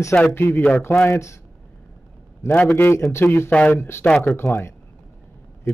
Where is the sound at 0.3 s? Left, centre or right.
Left.